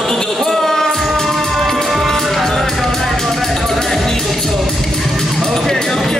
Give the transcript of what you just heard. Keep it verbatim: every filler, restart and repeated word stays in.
Alright, alright, alright, alright. Okay, okay.